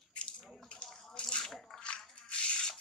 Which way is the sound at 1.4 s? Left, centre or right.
Centre.